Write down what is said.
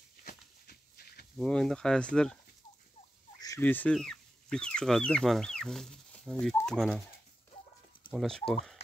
Bu endi qaysidir kuchlisi yutib chiqadi-da, mana. Yutdi mana. Olachpor.